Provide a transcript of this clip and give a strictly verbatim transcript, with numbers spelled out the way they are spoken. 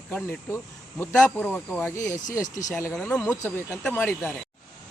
ಕಣ್ಣಿಟ್ಟು ಮುದ್ದಾಪೂರ್ವಕವಾಗಿ S C S T ಶಾಲೆಗಳನ್ನು ಮುಚ್ಚಬೇಕಂತ ಮಾಡಿದ್ದಾರೆ.